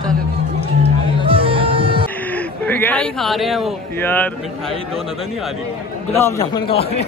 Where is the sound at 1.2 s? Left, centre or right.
Centre.